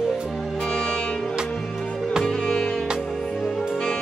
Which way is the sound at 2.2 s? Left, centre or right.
Centre.